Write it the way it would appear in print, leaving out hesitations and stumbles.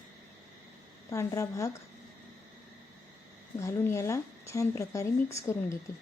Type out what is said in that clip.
पांढरा भाग घालून याला छान प्रकारे मिक्स करून घेते.